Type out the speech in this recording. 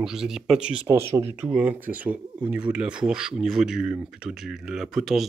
Je vous ai dit, pas de suspension du tout, hein, que ce soit au niveau de la fourche, au niveau plutôt de la potence.